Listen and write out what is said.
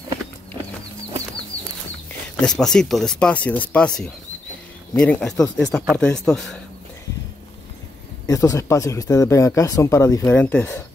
Despacito, despacio, despacio. Miren, estas partes, estos espacios que ustedes ven acá son para diferentes.